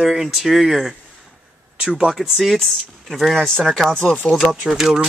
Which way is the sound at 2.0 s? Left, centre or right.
Centre.